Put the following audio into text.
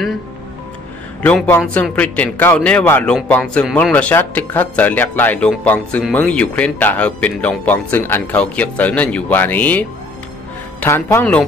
လူင်ပွင်ၸိုင်ႈပရိတ်ႉတဵၼ်ႇ ၵၢဝ်ႇၼႄဝႃႈ လူင်ပွင်ၸိုင်ႈမိူင်းရတ်ႉသျႃး တိုၵ်ႉၶတ်းၸႂ်လႅၵ်ႈလၢႆႈလူင်ပွင်ၸိုင်ႈမိူင်းယူႇၶရဵၼ်း တႃႇႁႂ်ႈပဵၼ်လူင်ပွင်ၸိုင်ႈဢၼ်ၶဝ်ၵျိူၵ်ႈၸႂ်ၼၼ်ႉယူႇဝႃႈၼႆ။ ထၢၼ်ၽွင်းလူင်